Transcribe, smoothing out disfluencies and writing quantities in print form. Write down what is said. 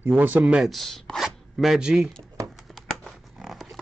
You want some Mets. Matt G.